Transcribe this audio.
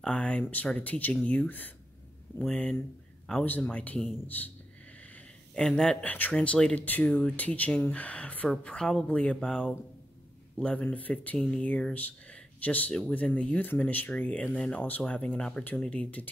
I started teaching youth when I was in my teens. And that translated to teaching for probably about 11 to 15 years just within the youth ministry, and then also having an opportunity to